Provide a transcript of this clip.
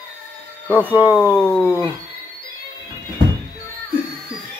Ho ho.